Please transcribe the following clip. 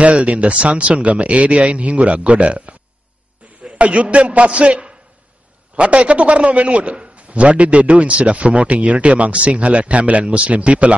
Held in the Sansungama area in Hingurakgoda. යුද්ධෙන් පස්සේ රට එකතු කරනව වෙනුවට What did they do instead of promoting unity among Sinhala, Tamil and Muslim people?